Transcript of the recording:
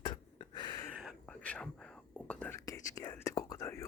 Akşam o kadar geç geldik, o kadar.